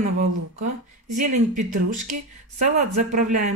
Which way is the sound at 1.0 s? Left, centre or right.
Right.